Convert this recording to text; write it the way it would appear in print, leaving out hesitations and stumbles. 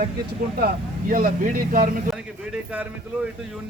దక్కించుకుంటా ఇవాళ బీడీ కార్మికులకి బీడీ కార్మికులు ఇటు యూనియన్.